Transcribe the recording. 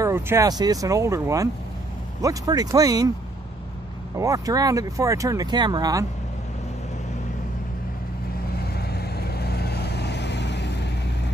Chassis. It's an older one. Looks pretty clean. I walked around it before I turned the camera on.